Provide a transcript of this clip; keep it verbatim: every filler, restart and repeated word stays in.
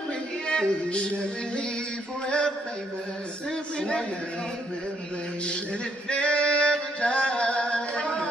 Said we need forever, baby. Said we need forever, baby. Said it never die.